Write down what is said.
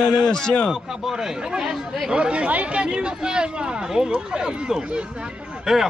Assim, ó. Ô, meu caralho, é.